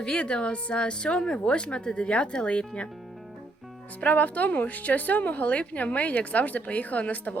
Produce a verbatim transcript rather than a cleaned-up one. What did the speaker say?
Відео за сьоме, восьме та дев'яте липня. Справа в тому, що сьомого липня ми, як завжди, поїхали на ставок.